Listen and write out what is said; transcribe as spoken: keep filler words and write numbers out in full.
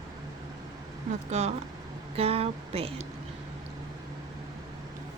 แล้วก็เก้าแปด